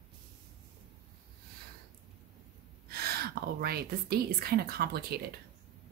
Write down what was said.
All right, this date is kind of complicated.